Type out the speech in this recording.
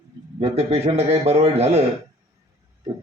जर त्या पेशंटला काही बरं वाईट झालं तर.